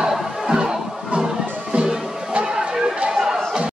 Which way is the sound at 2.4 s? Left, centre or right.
Right.